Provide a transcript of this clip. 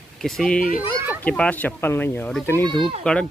किसी के पास चप्पल नहीं है और इतनी धूप, कड़क।